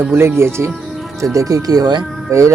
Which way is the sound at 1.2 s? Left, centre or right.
Right.